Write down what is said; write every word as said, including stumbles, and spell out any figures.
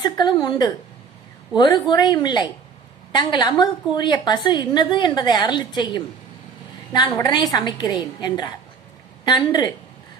பசுக்களும் உண்டு. ஒரு குறையும் இல்லை. தங்கள் அமுதுக்குரிய பசு இன்னது என்பதை அருளிச் செய்யும். நான் உடனே சமைக்கிறேன் என்றார். நன்று.